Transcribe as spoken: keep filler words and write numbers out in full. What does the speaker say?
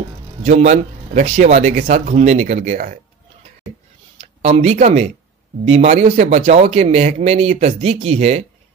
जुम्मन रक्शे वाले के साथ घूमने निकल गया है। अमरीका में बीमारियों से बचाव के महकमे ने ये तस्दीक की है।